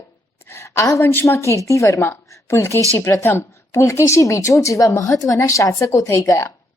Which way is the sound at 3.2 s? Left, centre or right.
Left.